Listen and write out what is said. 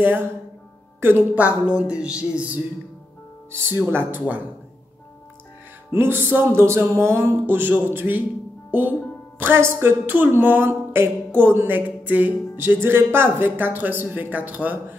Que nous parlons de Jésus sur la toile. Nous sommes dans un monde aujourd'hui où presque tout le monde est connecté. Je ne dirais pas 24 heures sur 24 heures.